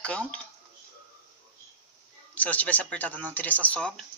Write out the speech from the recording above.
Canto. Se ela estivesse apertada não teria essa sobra.